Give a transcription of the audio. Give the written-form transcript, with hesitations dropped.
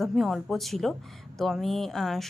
একদমই অল্প ছিল। তো আমি।